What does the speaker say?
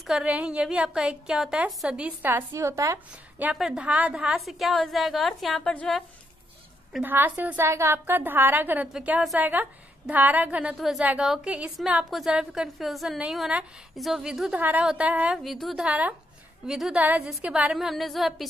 कर रहे हैं, ये भी आपका एक क्या होता है, सदिश राशि होता है। यहाँ पर धा से क्या हो जाएगा अर्थ, यहाँ पर जो है धा से हो जाएगा आपका धारा घनत्व, क्या हो जाएगा, धारा घनत्व हो जाएगा। ओके, इसमें आपको जरा भी कंफ्यूजन नहीं होना है। जो विद्युत धारा होता है, विद्युत धारा जिसके बारे में हमने जो है।